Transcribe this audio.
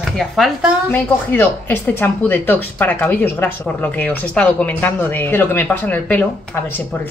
Hacía falta. Me he cogido este champú detox para cabellos grasos, por lo que os he estado comentando de lo que me pasa en el pelo. A ver si es por el